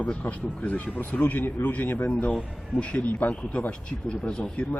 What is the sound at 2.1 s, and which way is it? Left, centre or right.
Speech, left.